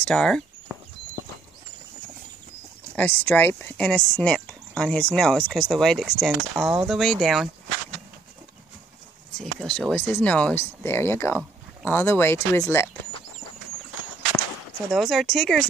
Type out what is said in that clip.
Star. A stripe and a snip on his nose because the white extends all the way down. Let's see if he'll show us his nose. There you go. All the way to his lip. So those are Tigger's